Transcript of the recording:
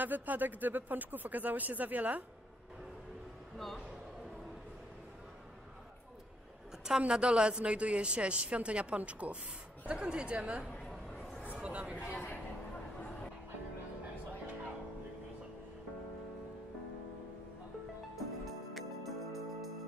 Na wypadek, gdyby pączków okazało się za wiele? No. A tam na dole znajduje się świątynia pączków. Dokąd jedziemy? Schodami w dół.